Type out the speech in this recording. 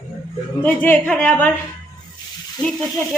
তো এই যে এখানে আবার নিচে থেকে।